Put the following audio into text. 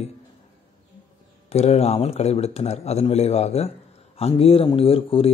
பிறழாமல் கடைபிடித்தனர். அதன் விளைவாக அங்கீர முனிவர் கூறிய.